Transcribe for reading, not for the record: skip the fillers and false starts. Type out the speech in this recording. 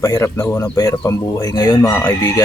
Pahirap na ho ng pahirap ang buhay ngayon, mga kaibigan.